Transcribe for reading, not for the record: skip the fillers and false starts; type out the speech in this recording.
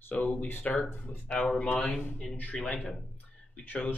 So we start with our mine in Sri Lanka. We chose